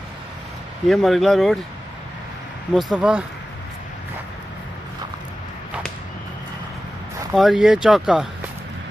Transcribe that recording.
ये मरगला रोड मुस्तफ़ा और ये चौका।